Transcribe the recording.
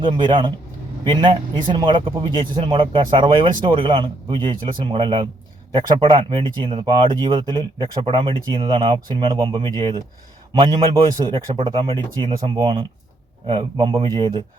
ഗംഭീരമാണ്. പിന്നെ ഈ സിനിമകളൊക്കെ ഇപ്പോൾ വിജയിച്ച സിനിമകളൊക്കെ സർവൈവൽ സ്റ്റോറികളാണ്. ഇപ്പോൾ വിജയിച്ചുള്ള സിനിമകളെല്ലാം രക്ഷപ്പെടാൻ വേണ്ടി ചെയ്യുന്നത്, പാട് ജീവിതത്തിൽ രക്ഷപ്പെടാൻ വേണ്ടി ചെയ്യുന്നതാണ്. ആ സിനിമയാണ് വമ്പൻ വിജയത്. മഞ്ഞുമ്മൽ ബോയ്സ് രക്ഷപ്പെടുത്താൻ വേണ്ടി ചെയ്യുന്ന സംഭവമാണ് വമ്പൻ വിജയത്.